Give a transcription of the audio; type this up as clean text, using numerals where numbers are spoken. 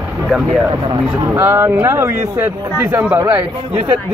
Gambia music. And now you said December, right? You said.